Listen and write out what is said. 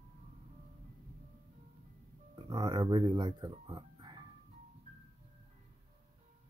I really like that a lot.